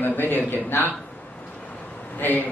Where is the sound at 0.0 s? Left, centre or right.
Left.